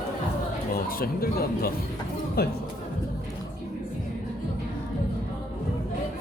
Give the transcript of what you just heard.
아, 진짜 힘들게 한다.